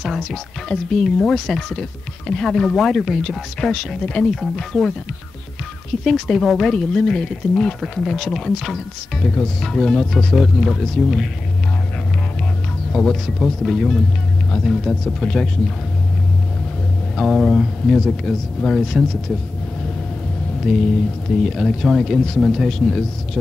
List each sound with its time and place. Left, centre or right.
0.0 s speech: centre
6.0 s speech: centre
12.9 s speech: centre
17.2 s speech: centre
20.7 s speech: centre